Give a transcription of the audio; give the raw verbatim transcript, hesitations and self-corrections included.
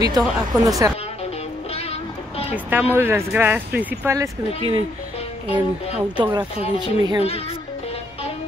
Invito a conocer. Aquí estamos las gradas principales que tienen el autógrafo de Jimi Hendrix.